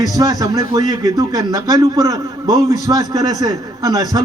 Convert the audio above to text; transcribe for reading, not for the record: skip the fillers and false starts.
વિશ્વાસ, હમણે કોઈએ કીધું કે નકલ ઉપર બહુ વિશ્વાસ કરે છે અને અસલ.